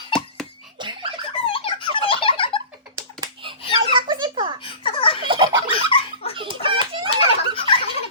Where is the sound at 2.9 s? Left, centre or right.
Right.